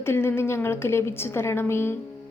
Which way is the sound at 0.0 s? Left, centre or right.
Left.